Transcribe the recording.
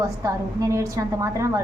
వస్తారు. నేను ఏడ్చినంత మాత్రాన వాళ్ళు.